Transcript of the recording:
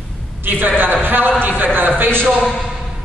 Defect on the palate, defect on the facial.